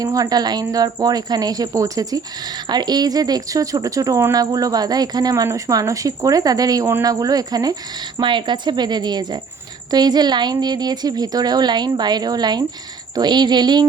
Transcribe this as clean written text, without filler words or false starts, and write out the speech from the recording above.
ঘন্টা লাইন দেওয়ার পর এখানে এসে পৌঁছেছি। আর এই যে দেখছো ছোট ছোট ওড়নাগুলো বাঁধা, এখানে মানুষ মানসিক করে তাদের এই ওড়নাগুলো এখানে মায়ের কাছে বেঁধে দিয়ে যায়। তো এই যে লাইন দিয়ে দিয়েছি, ভিতরেও লাইন বাইরেও লাইন। তো এই রেলিং।